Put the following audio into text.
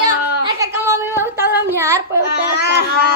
Es que como a mí me gusta bromear, pues ustedes saben.